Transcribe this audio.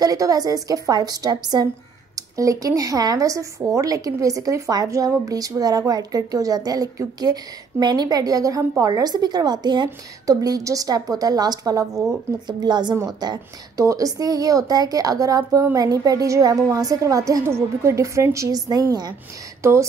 तो वैसे इसके 5 स्टेप्स हैं, लेकिन हैं वैसे 4, लेकिन बेसिकली 5 जो है वो ब्लीच वगैरह को ऐड करके हो जाते हैं। लेकिन क्योंकि मैनी पेडी अगर हम पार्लर से भी करवाते हैं तो ब्लीच जो स्टेप होता है लास्ट वाला वो मतलब लाजम होता है। तो इसलिए ये होता है कि अगर आप मैनी पेडी जो है वो वहाँ से करवाते हैं तो वो भी कोई डिफरेंट चीज़ नहीं है। तो।